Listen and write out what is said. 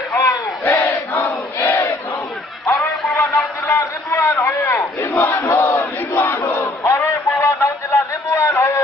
हौ। अरुण पूर्व 9 जिल्ला लिम्बुवान हो। अरुण पूर्व 9 जिल्ला लिम्बुवान हो।